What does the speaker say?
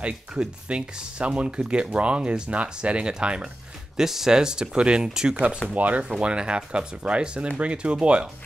I could think someone could get wrong is not setting a timer. This says to put in 2 cups of water for 1.5 cups of rice and then bring it to a boil.